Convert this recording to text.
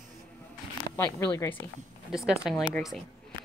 Like, really greasy. Disgustingly greasy.